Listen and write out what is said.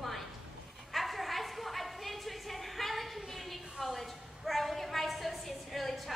Blind. After high school, I plan to attend Highland Community College, where I will get my associates in early childhood.